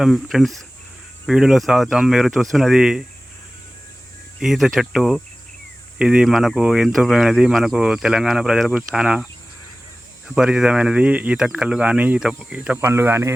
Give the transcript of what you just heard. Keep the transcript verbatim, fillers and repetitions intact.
Friends, వీడియోలో స్వాగతం. మీరు చూస్తున్నది ఈత చెట్టు. ఇది మనకు ఎంతో ఉపయోగమైనది. మనకు తెలంగాణ ప్రజలకు చాలా సుపరిచితమైనది. ఈత కళ్ళు కానీ, ఈత ఈత పండ్లు కానీ.